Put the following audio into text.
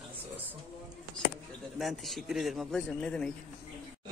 Razı olsun. Teşekkür ederim. Ben teşekkür ederim ablacığım, ne demek.